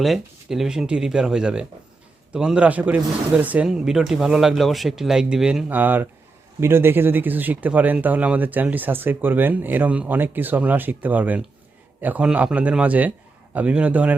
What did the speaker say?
টেলিভিশনটি repair হয়ে যাবে। তো বন্ধুরা, আশা করি বুঝতে পেরেছেন। ভিডিওটি ভালো লাগলে অবশ্যই একটি লাইক দিবেন, আর ভিডিও দেখে যদি কিছু শিখতে পারেন তাহলে আমাদের চ্যানেলটি সাবস্ক্রাইব করবেন। এরকম অনেক কিছু আপনারা শিখতে পারবেন। এখন আপনাদের মাঝে বিভিন্ন ধরনের।